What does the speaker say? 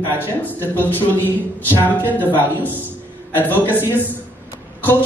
Pageants that will truly champion the values, advocacies,